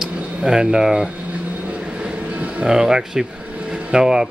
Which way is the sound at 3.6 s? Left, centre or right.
Right.